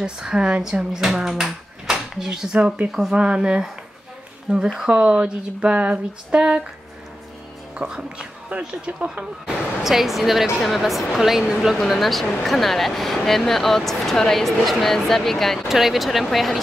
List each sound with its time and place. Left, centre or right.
0.0 s speech: centre
4.7 s a sound: centre
7.7 s speech: centre
9.8 s speech: centre